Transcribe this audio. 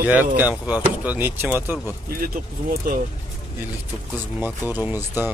Gardkam qilib olib chiqibdi. Nechi motor bu? 59 motor. 59 motorimizdan.